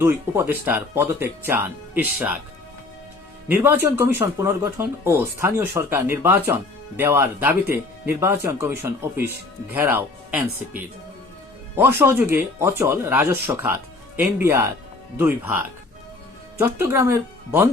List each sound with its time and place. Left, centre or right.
0.0 s speech: centre
3.5 s speech: centre
11.8 s speech: centre